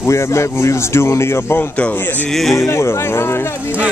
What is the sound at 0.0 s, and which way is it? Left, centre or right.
Speech, left.